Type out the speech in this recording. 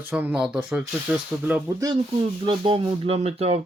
Треба, що якщо чисто для будинку, для дому, для миття.